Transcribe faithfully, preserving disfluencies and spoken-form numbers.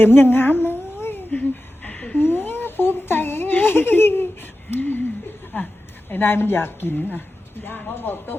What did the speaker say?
มอย่างงามเลย อืมภูมิใจ อ่ะไอ้นายมันอยากกินอ่ะ บอกต